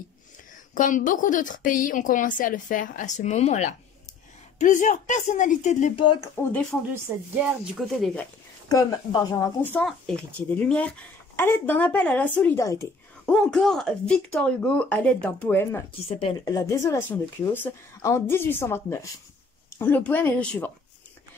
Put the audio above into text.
Comme beaucoup d'autres pays ont commencé à le faire à ce moment-là. Plusieurs personnalités de l'époque ont défendu cette guerre du côté des Grecs, comme Benjamin Constant, héritier des Lumières, à l'aide d'un appel à la solidarité, ou encore Victor Hugo à l'aide d'un poème qui s'appelle La Désolation de Chios en 1829. Le poème est le suivant.